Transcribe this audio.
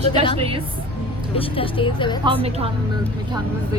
Beşiktaş'tayız. Beşiktaş'tayız, evet. Tam mekanımızdayız.